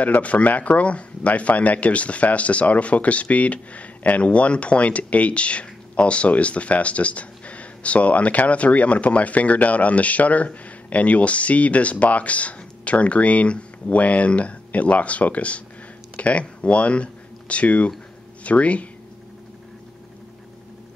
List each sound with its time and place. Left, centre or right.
0.0 s speech: left